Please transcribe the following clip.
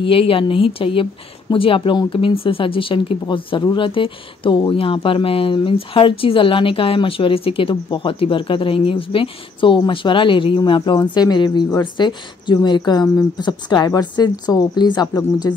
या नहीं चाहिए, मुझे आप लोगों के मीन्स सजेशन की बहुत ज़रूरत है। तो यहाँ पर मैं मीन्स हर चीज़ अल्लाह ने कहा है मशवरे से किए तो बहुत ही बरकत रहेंगी उसमें। सो मशवरा ले रही हूँ मैं आप लोगों से, मेरे व्यूवर्स से, जो मेरे सब्सक्राइबर्स से। सो प्लीज़ आप लोग मुझे।